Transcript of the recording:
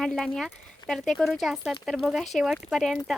हाडला न्या, तर ते करूचे असतात. तर बघा शेवटपर्यंत.